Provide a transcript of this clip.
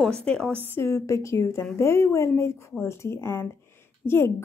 Of course, they are super cute and very well made quality, and yeah,